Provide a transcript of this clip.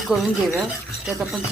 करून घेऊया. त्यात आपण.